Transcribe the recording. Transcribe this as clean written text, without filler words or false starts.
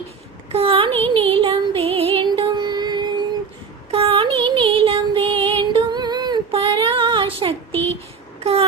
காணி நிலம் வேண்டும், காணி நிலம் வேண்டும் பராசக்தி.